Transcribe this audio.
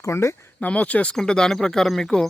నమోదు చేసుకుంటే దాని ప్రకారం మీకు.